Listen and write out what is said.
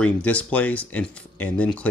Displays and then click.